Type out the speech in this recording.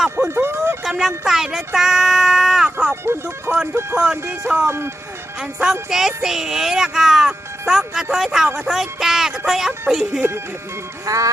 ขอบคุณทุกกำลังใจนะจ้า ขอบคุณทุกคนทุกคนที่ชม อันซ่องเจสีนะคะซ่องกระเทยเถ่ากระเทยแก่กระเทยอัปปี ค่ะ